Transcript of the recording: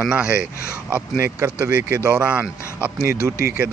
है। अपने कर्तव्य के दौरान, अपनी ड्यूटी के।